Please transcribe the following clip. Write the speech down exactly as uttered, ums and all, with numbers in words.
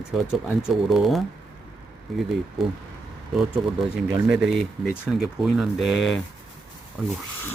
저쪽 안쪽으로 여기도 있고 저쪽으로도 지금 열매들이 맺히는 게 보이는데, 아이고.